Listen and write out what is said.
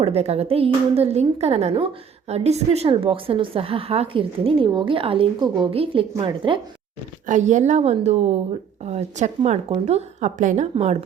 ಕೊಡಬೇಕಾಗುತ್ತೆ. ಈ ಒಂದು ಲಿಂಕನ್ನು ನಾನು ಡಿಸ್ಕ್ರಿಪ್ಷನ್ ಬಾಕ್ಸಲ್ಲೂ ಸಹ ಹಾಕಿರ್ತೀನಿ. ನೀವು ಹೋಗಿ ಆ ಲಿಂಕಿಗೆ ಹೋಗಿ ಕ್ಲಿಕ್ ಮಾಡಿದ್ರೆ ಎಲ್ಲ ಒಂದು ಚೆಕ್ ಮಾಡಿಕೊಂಡು ಅಪ್ಲೈನ ಮಾಡ್ಬೋದು.